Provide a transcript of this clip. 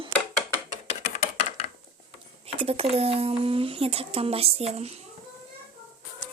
Hadi bakalım, yataktan başlayalım.